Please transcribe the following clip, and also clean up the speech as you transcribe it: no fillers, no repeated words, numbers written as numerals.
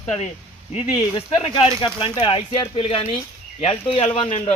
వస్తుంది. ఇది విస్తరణ కార్యకర్తలు అంటే ఐసీఆర్పీలు కానీ L2 L1 and.